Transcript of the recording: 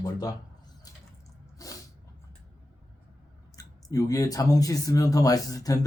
멀다. 여기에 자몽씨 있으면 더 맛있을 텐데.